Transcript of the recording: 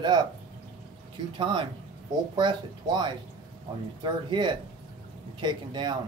Up two times, full press it twice. On your third hit, you're taking down.